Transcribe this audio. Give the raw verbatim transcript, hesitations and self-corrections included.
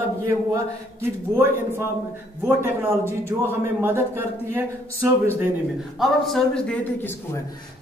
ये हुआ कि वो इन्फॉर्म वो टेक्नोलॉजी जो हमें मदद करती है सर्विस देने में। अब हम सर्विस देते किसको है?